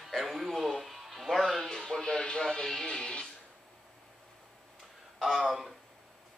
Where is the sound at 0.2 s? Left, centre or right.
Centre.